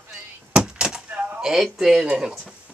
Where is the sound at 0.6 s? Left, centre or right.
Centre.